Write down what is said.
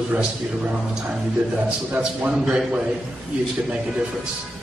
Rescued around the time he did that. So that's one great way you could make a difference.